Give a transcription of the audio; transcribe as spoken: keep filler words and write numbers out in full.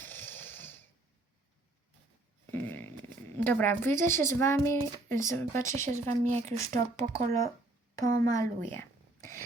Mm, Dobra, widzę się z wami, zobaczę się z wami, jak już to pokolo- pomaluję.